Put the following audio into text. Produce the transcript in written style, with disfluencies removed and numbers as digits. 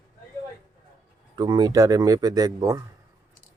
একটু মিটারে মেপে দেখব।